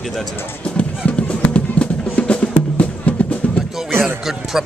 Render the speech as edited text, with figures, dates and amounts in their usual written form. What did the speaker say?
Did that today. I thought we had a good prep.